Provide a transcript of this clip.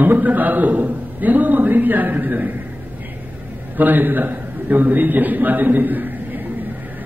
ಅಮೃತ ಬಾಬು ಏನೋ ಒಂದು ರೀತಿ ಆಗಿಬಿಟ್ಟಿದ್ದಾನೆ. ಪುನಃ ಎತ್ತದ ಈ ಒಂದು ರೀತಿಯಲ್ಲಿ ಮಾತಿನ ರೀತಿ.